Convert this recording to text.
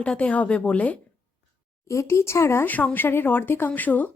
পাল্টাতে হবে বলে। এটি ছাড়া সংসারের অর্ধেকাংশ।